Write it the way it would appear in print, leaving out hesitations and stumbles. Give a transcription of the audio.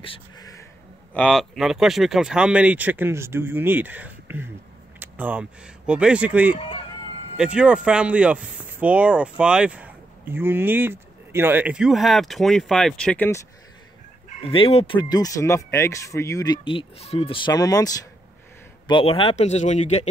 Now the question becomes, how many chickens do you need? Well, basically, if you're a family of 4 or 5, you need, if you have 25 chickens, they will produce enough eggs for you to eat through the summer months. But what happens is when you get